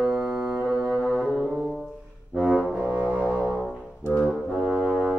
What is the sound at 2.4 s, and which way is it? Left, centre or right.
Music, centre.